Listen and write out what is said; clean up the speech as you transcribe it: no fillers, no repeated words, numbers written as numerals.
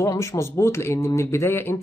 مش مظبوط، لأن من البداية انت.